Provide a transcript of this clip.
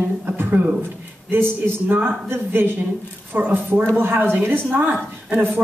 Approved. This is not the vision for affordable housing. It is not an affordable.